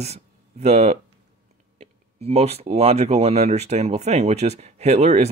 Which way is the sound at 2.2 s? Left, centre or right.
Right.